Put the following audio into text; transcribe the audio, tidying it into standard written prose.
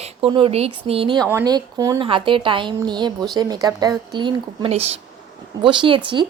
কোনো রিস্ক নিইনি, অনেকক্ষণ হাতে টাইম নিয়ে বসে মেকআপটা ক্লিন মানে বসিয়েছি।